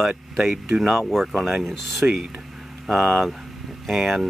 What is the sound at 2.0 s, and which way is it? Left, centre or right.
Speech, right.